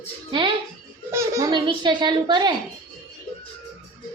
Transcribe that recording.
હે mummy, mixer ચાલુ કરે.